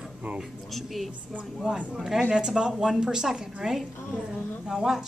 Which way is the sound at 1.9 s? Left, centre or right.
Centre.